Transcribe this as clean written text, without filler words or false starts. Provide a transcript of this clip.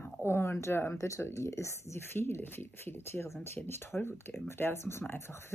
Und bitte, viele, viele, viele Tiere sind hier nicht Tollwut geimpft. Ja, das muss man einfach